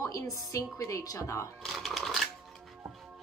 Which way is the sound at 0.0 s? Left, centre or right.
Left.